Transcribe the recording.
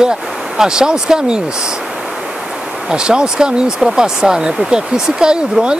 É achar uns caminhos. Achar uns caminhos para passar, né? Porque aqui se cair o drone,